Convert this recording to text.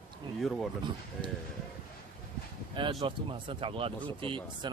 Yurub oo dhan. Aad baad u mahadsantay, Cabdiqaadir, runtii.